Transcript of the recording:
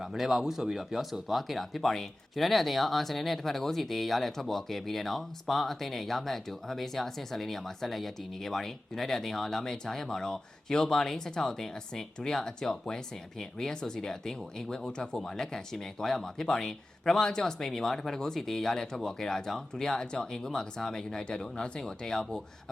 မလွယ်ပါဘူးဆိုပြီးတော့ပြောဆိုသွားခဲ့တာဖြစ်ပါတယ်။ United အသင်းဟာအာဆင်နယ်နဲ့တစ်ဖက်တဂိုးစီသရေရလဒ်ထွက်ပေါ်ခဲ့ပြီးတဲ့နောက်စပါးအသင်းနဲ့ရမှတ်အတူအမှတ်ပေးဇယားအဆင့်14နေရာမှာဆက်လက်ရပ်တည်နေခဲ့ပါတယ်။ United အသင်းဟာလာမယ့်ကြားရက်မှာတော့ Europa League 16အသင်းအဆင့်ဒုတိယအကျော့ပွဲစဉ်အဖြစ် Real Sociedad အသင်းကိုအိမ်ကွင်း Old Trafford မှာလက်ခံယှဉ်ပြိုင်သွားရမှာဖြစ်ပါတယ်။ပထမအကျော့စပိန်မြေမှာတစ်ဖက်တဂိုးစီသရေရလဒ်ထွက်ပေါ်ခဲ့တာကြောင့်ဒုတိယအကျော့အိမ်ကွင်းမှာကစားမယ့် United တို့နောက်ဆင့်ကိုတက်ရောက်ဖို့